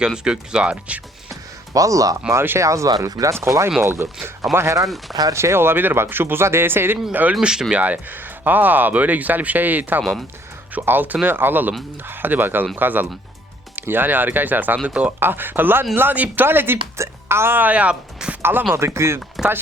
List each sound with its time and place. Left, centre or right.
0.0 s speech: centre
1.3 s music: right
2.3 s speech: right
2.6 s speech: right
3.4 s a woman's voice: right; by 15.1 s centre
15.2 s a woman's voice: right
18.7 s speech: right